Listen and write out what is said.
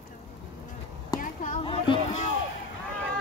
Yeah, Kyle helping out.